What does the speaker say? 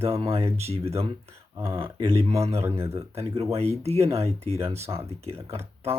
ജീവിതം, എളിമ നിറഞ്ഞത്. തനിക്കൊരു വൈദികനായി തീരാൻ സാധിക്കില്ല. കർത്താവ്.